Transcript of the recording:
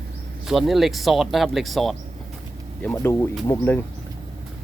ส่วนนี้เหล็กสอดนะครับ เหล็กสอด เดี๋ยวมาดูอีกมุมหนึ่ง